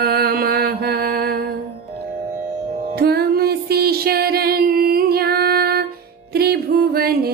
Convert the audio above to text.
त्वमसि शरण्या त्रिभुवन।